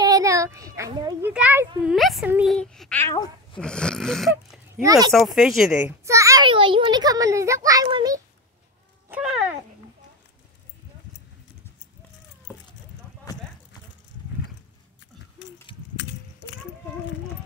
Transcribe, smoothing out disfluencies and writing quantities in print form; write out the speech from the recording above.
Channel. I know you guys miss me. Ow. You are so fidgety. So everyone, you want to come on the zip line with me? Come on.